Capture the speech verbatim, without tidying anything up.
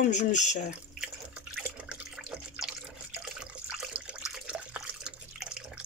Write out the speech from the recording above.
Jumışe.